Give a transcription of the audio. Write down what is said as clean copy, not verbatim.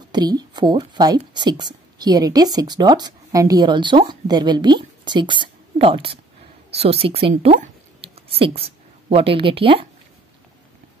3, 4, 5, 6. Here it is 6 dots, and here also there will be 6 dots. So 6 into 6. What you will get here?